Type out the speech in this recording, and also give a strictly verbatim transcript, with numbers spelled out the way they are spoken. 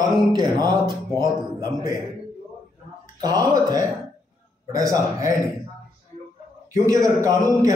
कानून के हाथ बहुत लंबे हैं। कहावत है, बट ऐसा है नहीं, क्योंकि अगर कानून के।